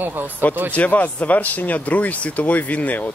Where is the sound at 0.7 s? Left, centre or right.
Left.